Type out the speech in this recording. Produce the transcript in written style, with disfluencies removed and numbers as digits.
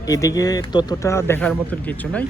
এদিকে ততটা দেখার মতন কিছু নাই।